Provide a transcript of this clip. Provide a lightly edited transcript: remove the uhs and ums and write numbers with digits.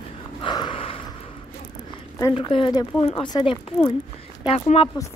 Pentru că eu depun, o să depun de acum.